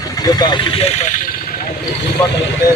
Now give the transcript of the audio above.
ఈ యొక్క CPI party నాయకులు.